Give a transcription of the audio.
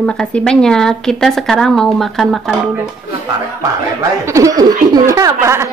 Terima kasih banyak. Kita sekarang mau makan-makan dulu. Pare-pare lain. Iya, Pak.